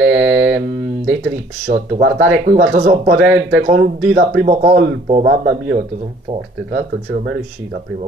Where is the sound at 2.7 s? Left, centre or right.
Right.